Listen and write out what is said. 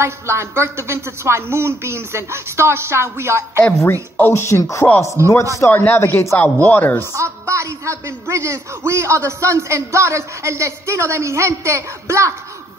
Lifeline, birth of intertwined moonbeams and starshine. We are every ocean crossed. North Star navigates our waters. Our bodies have been bridges. We are the sons and daughters. El destino de mi gente. Black.